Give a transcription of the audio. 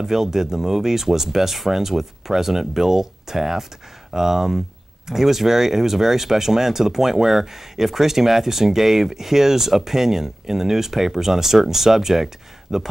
Vaudeville, did the movies, was best friends with President Bill Taft. He was a very special man, to the point where if Christy Mathewson gave his opinion in the newspapers on a certain subject, the